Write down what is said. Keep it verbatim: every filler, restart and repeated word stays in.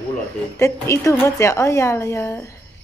Tết ít tu mất giờ ở nhà là giờ.